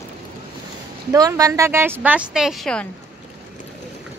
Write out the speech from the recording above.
Doon banda guys, bus station.